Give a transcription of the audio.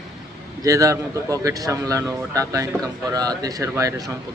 যে যার মতো পকেট সামলানো, টাকা ইনকাম করা, দেশের বাইরে সম্পদ।